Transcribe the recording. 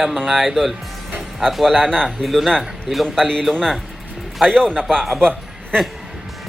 Mga idol. At wala na, hilo na, hilong talilong na. Ayaw, napaaba.